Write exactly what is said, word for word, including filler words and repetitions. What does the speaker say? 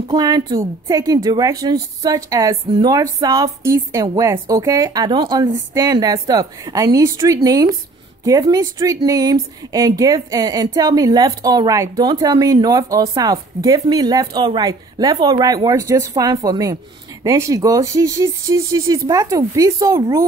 Inclined to taking directions such as north, south, east, and west, okay? I don't understand that stuff. I need street names. Give me street names and give and, and tell me left or right. Don't tell me north or south. Give me left or right. Left or right works just fine for me. Then she goes, she, she, she, she, she's about to be so rude.